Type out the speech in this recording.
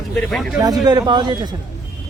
রাজীবের পাওয়া যেতেছে না।